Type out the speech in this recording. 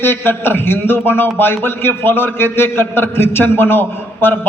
कट्टर हिंदू बनो, बाइबल के फॉलोअर कहते कट्टर क्रिश्चियन बनो, पर।